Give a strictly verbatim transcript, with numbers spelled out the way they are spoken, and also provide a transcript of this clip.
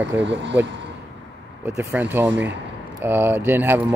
What, what, what the friend told me. Uh, didn't have a